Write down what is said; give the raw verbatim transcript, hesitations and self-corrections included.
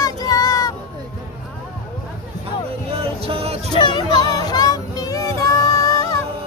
가자. 열차 출발합니다.